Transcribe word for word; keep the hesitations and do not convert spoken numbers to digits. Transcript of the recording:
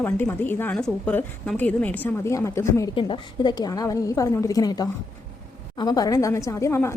വണ്ടി മതി, ഇതാണ് സൂപ്പർ, നമുക്ക് ഇത് മേടിച്ചാൽ മതി, മറ്റേത് മേടിക്കണ്ട. ഇതൊക്കെയാണ് അവൻ ഈ പറഞ്ഞുകൊണ്ടിരിക്കുന്നത് കേട്ടോ. അവൻ പറയണത് എന്താണെന്ന് വെച്ചാൽ ആദ്യം ആ.